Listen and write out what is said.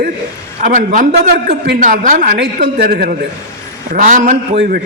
அவன் வந்ததற்கு பின்னால் தான் அனைத்தும் தெரிகிறது. ராமன் போய்விட்டான்.